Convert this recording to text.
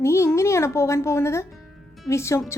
നീ ഇങ്ങനെയാണോ പോകാൻ പോകുന്നത്? വിശ്വം.